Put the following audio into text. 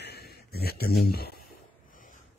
En este mundo.